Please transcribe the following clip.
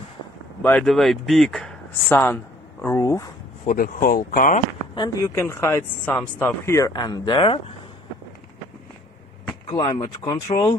By the way, big sun roof for the whole car, and you can hide some stuff here and there. Climate control.